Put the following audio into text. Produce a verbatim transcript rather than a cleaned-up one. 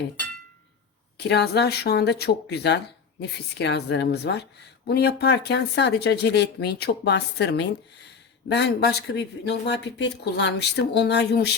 Evet. Kirazlar şu anda çok güzel. Nefis kirazlarımız var. Bunu yaparken sadece acele etmeyin. Çok bastırmayın. Ben başka bir normal pipet kullanmıştım. Onlar yumuşak.